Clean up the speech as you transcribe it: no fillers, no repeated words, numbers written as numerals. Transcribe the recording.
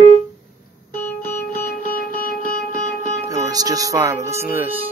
It works just fine, but listen to this.